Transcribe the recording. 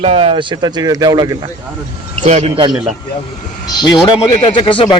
शेताचे द्यावं लागेल ना सोयाबीन काढणीला. मग एवढ्यामध्ये त्याचं कसं भाग?